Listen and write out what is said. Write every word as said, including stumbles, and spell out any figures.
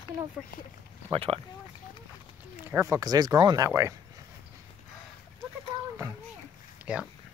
One over here. Which one? There was one over here. Careful, because it's growing that way. Look at that one down there. Yeah.